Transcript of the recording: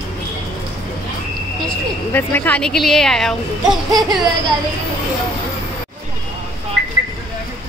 बस मैं खाने के लिए आया हूँ।